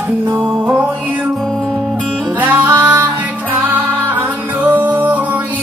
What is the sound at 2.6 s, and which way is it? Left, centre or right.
Music, right.